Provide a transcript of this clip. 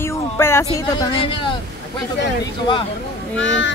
Un pedacito también. Sí.